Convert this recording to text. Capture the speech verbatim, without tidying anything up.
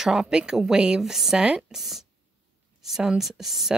Tropic Wave scent. Sounds so